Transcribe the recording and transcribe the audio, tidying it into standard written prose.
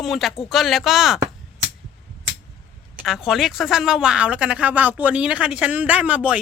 มูลจาก Google แล้วก็ ขอเรียกสั้นๆว่าวาวแล้วกันนะคะ วาวตัวนี้นะคะดิฉันได้มาบ่อย